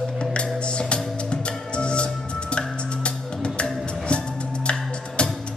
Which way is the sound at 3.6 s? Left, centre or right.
Left.